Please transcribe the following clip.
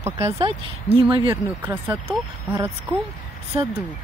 Показать неимоверную красоту в городском саду.